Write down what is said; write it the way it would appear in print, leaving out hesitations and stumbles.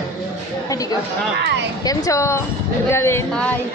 કેમ છો દુર્ગાબેન? હાય.